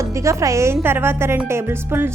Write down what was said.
కొద్దిగా ఫ్రై అయిన తర్వాత 2 టేబుల్ స్పూన్లు.